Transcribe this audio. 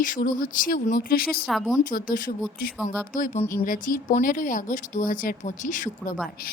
শুরু হচ্ছে 29শে শ্রাবণ 1432 বঙ্গাব্দ এবং ইংরাজির 15ই আগস্ট 2025 শুক্রবার।